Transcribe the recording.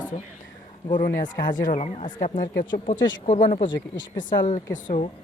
গরু নিয়ে আজকে হাজির হলাম। আজকে আপনার কিছু 25 কোরবান উপযোগী স্পেশাল কিছু।